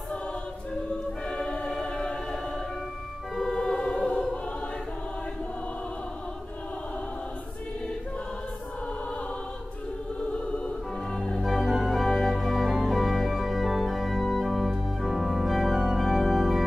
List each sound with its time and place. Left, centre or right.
1.2 s choir: centre
3.3 s music: centre
11.1 s music: centre
11.4 s music: centre